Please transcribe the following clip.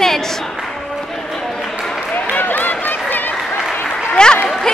Inch. Yeah.